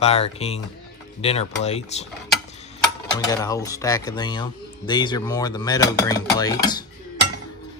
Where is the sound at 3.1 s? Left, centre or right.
Centre.